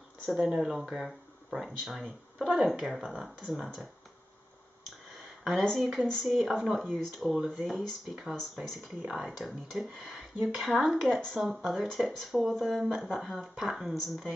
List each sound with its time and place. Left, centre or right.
0.3 s speech: centre
5.6 s speech: centre
7.3 s speech: centre
7.6 s speech: centre
9.0 s speech: centre